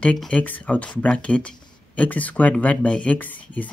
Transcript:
Take x out of bracket. X squared divided by x is